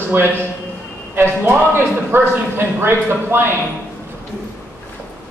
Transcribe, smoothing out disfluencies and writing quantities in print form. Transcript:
Switch, as long as the person can break the plane,